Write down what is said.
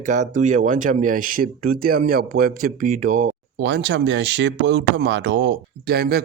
ကသူ့ရဲ့ One Championship ဒုတိယမြောက်ပွဲဖြစ်ပြီးတော့ One Championship ပွဲဦးထွက်မှာတော့ပြိုင်ဘက်